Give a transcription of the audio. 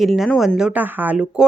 ಇಲ್ಲಿ ನಾನು ಒಂದು ಲೋಟ ಹಾಲು.